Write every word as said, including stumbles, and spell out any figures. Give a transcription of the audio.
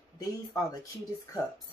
These are the cutest cups.